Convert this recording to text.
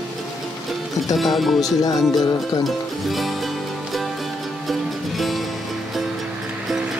Nagtatago sila under kan.